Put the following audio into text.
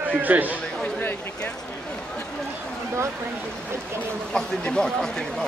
Succes. Achter in die bak, achter in die bak.